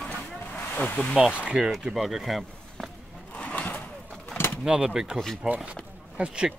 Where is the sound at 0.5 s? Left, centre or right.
Left.